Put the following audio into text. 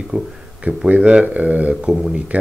Que pueda comunicar.